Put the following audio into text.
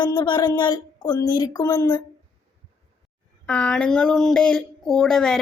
പറഞ്ഞാൽ കൊന്നിരിക്കുമെന്ന്. ആണുങ്ങളുണ്ടേൽ കൂടെ.